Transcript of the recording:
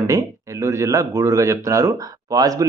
అండి. నెల్లూరు జిల్లా గూడూరుగా చెప్తున్నారు. పాసిబుల్.